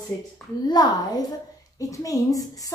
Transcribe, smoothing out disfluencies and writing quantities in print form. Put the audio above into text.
It live, it means.